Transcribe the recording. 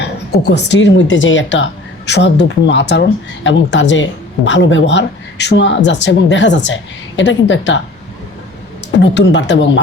Cocoa স্ত্রীর মধ্যে যে একটা সৌহার্দ্যপূর্ণ আচরণ এবং তার যে ভালো ব্যবহার শোনা যাচ্ছে এবং দেখা যাচ্ছে, এটা কিন্তু একটা নতুন বার্তা এবং।